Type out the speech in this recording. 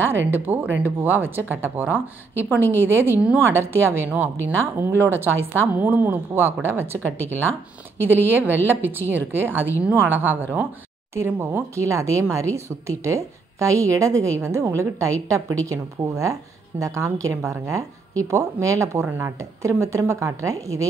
ரெண்டு பூ ரெண்டு பூவாக வச்சு கட்ட போகிறோம். இப்போ நீங்கள் இதே இது இன்னும் அடர்த்தியாக வேணும் அப்படின்னா உங்களோட சாய்ஸ் தான், மூணு மூணு பூவாக கூட வச்சு கட்டிக்கலாம். இதுலேயே வெள்ளை பிச்சியும் இருக்குது, அது இன்னும் அழகாக வரும். திரும்பவும் கீழே அதே மாதிரி சுற்றிட்டு கை இடது கை வந்து உங்களுக்கு டைட்டாக பிடிக்கணும் பூவை. இந்த காமிக்கிறேன் பாருங்கள். இப்போது மேலே போடுற நாட்டு திரும்ப திரும்ப காட்டுறேன். இதே.